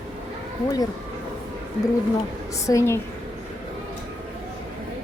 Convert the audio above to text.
Колір брудно-синій.